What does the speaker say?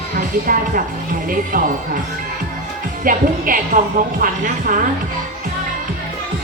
อากีตาร์จับหมายเลขต่อค่ะ อย่าเพิ่งแกะกล่องของขวัญนะคะ